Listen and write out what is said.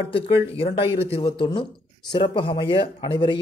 வாழ்த்துக்கள். 2021 சிறப்பாக அமைய அனைவரையும்.